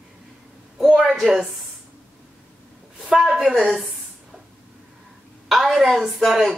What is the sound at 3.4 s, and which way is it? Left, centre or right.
Speech, centre.